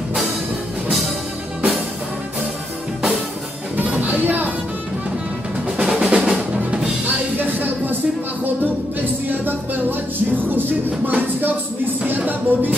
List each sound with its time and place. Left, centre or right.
4.0 s music: right
5.9 s music: centre
7.3 s a sound: right
11.1 s music: right